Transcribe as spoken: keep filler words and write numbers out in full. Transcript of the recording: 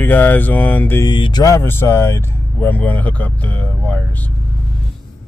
You guys on the driver's side where I'm going to hook up the wires.